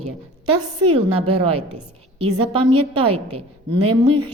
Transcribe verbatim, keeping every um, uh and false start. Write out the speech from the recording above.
Та сил набирайтесь і запам'ятайте, не ми.